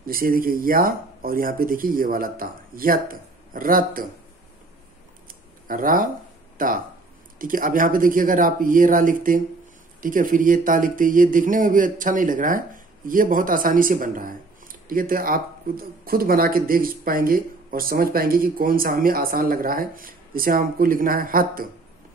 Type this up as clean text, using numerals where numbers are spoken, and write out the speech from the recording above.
जैसे देखिए या, और यहाँ पे देखिए ये वाला ता, यत, रत, रा, ता, ठीक है। अब यहाँ पे देखिए अगर आप ये रा लिखते, ठीक है, फिर ये ता लिखते, ये देखने में भी अच्छा नहीं लग रहा है, ये बहुत आसानी से बन रहा है, ठीक है। तो आप खुद बना के देख पाएंगे और समझ पाएंगे कि कौन सा हमें आसान लग रहा है। जैसे हमको लिखना है हत,